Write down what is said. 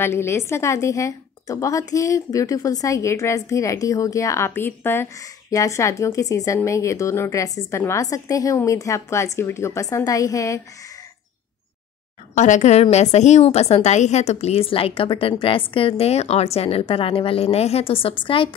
वाली लेस लगा दी है। तो बहुत ही ब्यूटीफुल सा ये ड्रेस भी रेडी हो गया। आप ईद पर या शादियों के सीज़न में ये दोनों ड्रेसेस बनवा सकते हैं। उम्मीद है आपको आज की वीडियो पसंद आई है, और अगर मैं सही हूँ, पसंद आई है तो प्लीज़ लाइक का बटन प्रेस कर दें और चैनल पर आने वाले नए हैं तो सब्सक्राइब।